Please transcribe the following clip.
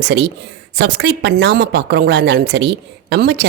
சரி, சப்ஸ்கிரைப் பண்ணாமல் பார்க்குறவங்களா இருந்தாலும் சரி, நம்ம